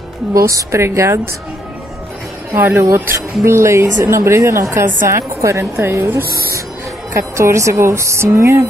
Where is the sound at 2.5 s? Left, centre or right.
Right.